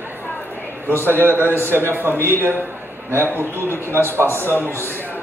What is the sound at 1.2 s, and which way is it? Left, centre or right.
A man's voice, right.